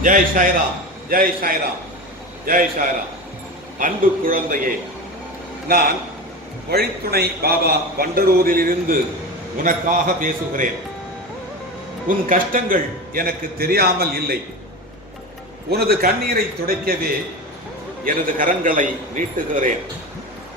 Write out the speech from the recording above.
ஜெய் சாய்ராம், ஜெய் சாய்ராம், ஜெய் சாய்ராம். அன்பு குழந்தையே, நான் வழித்துணை பாபா வண்டலூரிலிருந்து உனக்காக பேசுகிறேன். உன் கஷ்டங்கள் எனக்கு தெரியாமல் இல்லை. உனது கண்ணீரை துடைக்கவே எனது கரங்களை நீட்டுகிறேன்.